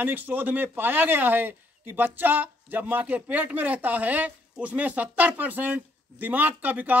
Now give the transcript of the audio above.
वैज्ञानिक शोध में पाया गया है कि बच्चा जब माँ के पेट में रहता है उसमें 70% दिमाग का विकास।